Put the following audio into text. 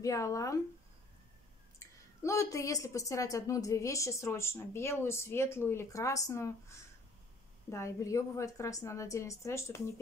Биолан. Ну, это если постирать одну-две вещи срочно. Белую, светлую или красную. Да, и белье бывает красное, надо отдельно стирать, чтобы не